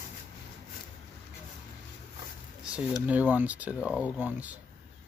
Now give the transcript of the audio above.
See the new ones to the old ones.